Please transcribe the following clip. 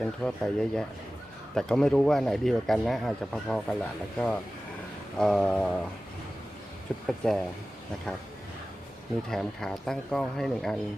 กันทั่วไปเยอะแยะ แต่ก็ไม่รู้ว่าไหนดีกว่ากันนะ อาจจะพอๆกันแหละแล้วก็ ชุดประแจนะครับ มีแถมขาตั้งกล้องให้หนึ่งอัน